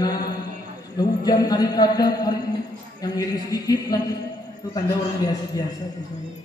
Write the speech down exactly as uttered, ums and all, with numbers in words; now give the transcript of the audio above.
Sudah hujan hari kadap hari ini, yang ngiring sedikit lagi, itu tanda orang biasa-biasa.